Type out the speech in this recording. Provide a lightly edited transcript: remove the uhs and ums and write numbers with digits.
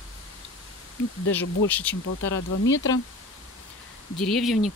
Ну, даже больше, чем 1,5-2 метра. Деревьев.